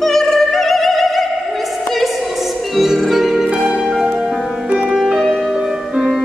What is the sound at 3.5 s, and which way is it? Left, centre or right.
Music, centre.